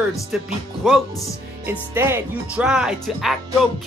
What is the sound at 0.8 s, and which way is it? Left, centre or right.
Speech, centre.